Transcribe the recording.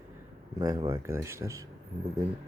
Merhaba arkadaşlar. Bugün